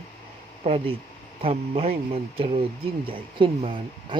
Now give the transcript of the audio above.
ประดิษฐ์ทำให้มันเจริญยิ่งใหญ่ขึ้นมา